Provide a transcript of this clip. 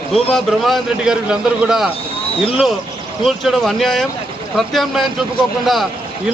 భూమా బ్రహ్మానంద రెడ్డి గారు వీళ్ళందరూ కూడా ఇల్లు కూల్చడం అన్యాయం. ప్రత్యామ్నాయం చూపుకోకుండా.